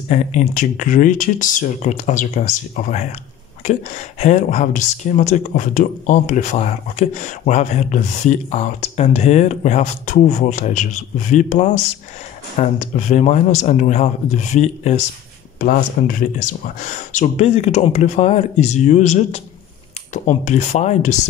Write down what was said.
An integrated circuit, as you can see over here. Okay, here we have the schematic of the amplifier. Okay, we have here the V out, and here we have two voltages, V plus and V minus, and we have the VS plus and VS1. So basically the amplifier is used to amplify the